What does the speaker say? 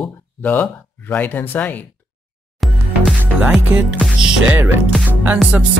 The right hand side. Like it, share it, and subscribe.